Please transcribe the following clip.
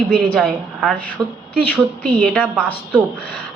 বেড়ে যায়। আর সত্যি সত্যি এটা বাস্তব।